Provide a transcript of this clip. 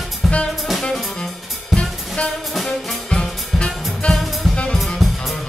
(no speech)